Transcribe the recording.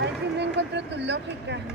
Ay, sí no encuentro tu lógica.